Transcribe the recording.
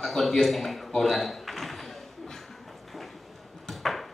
Confuse ng microphone.